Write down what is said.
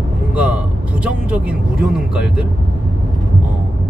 뭔가 부정적인 무료 눈깔들?